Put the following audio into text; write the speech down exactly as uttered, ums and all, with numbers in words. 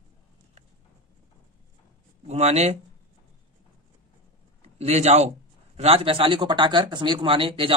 घुमाने ले जाओ। राज वैशाली को पटाकर कश्मीर घुमाने ले जाओ।